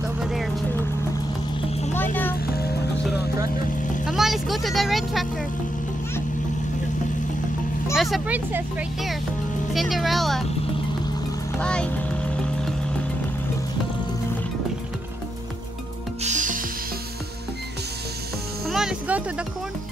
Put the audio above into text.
Over there too. Come on now. Go sit on a tractor? Come on, let's go to the red tractor. There's a princess right there. Cinderella. Bye. Come on, let's go to the corn.